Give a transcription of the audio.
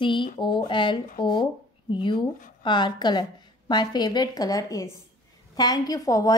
COLOUR, colour. My favourite colour is. Thank you for watching.